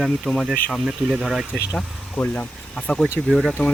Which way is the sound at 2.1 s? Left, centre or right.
Left.